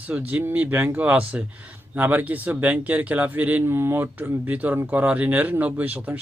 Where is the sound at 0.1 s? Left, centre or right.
Right.